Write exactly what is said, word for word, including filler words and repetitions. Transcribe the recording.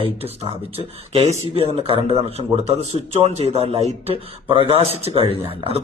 Light സ്ഥാപിച്ച് K S E B അതിന്റെ current connection കൊടുത്ത് അത് സ്വിച്ച് ഓൺ ചെയ്താൽ ലൈറ്റ് പ്രകാശിച്ചു കഴിഞ്ഞാൽ അത്.